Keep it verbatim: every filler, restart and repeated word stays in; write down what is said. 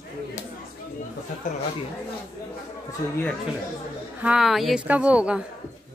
पत्थर लगा दिया। अच्छा ये एक्चुअल है। हाँ ये इसका वो होगा।